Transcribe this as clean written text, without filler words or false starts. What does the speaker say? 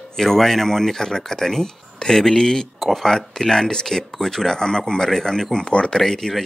Yeroo baay'ee namoonni kan rakkatanii tableii qofaatti landscape gochuudhaaf, amma kun barreeffamni kun portraitii irra.